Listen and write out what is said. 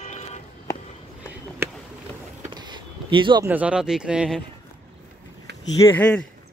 ये जो आप नज़ारा देख रहे हैं ये है।